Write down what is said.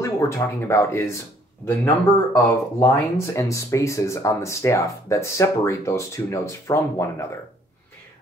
What we're talking about is the number of lines and spaces on the staff that separate those two notes from one another.